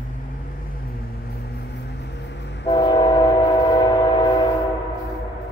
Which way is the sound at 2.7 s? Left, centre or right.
Centre.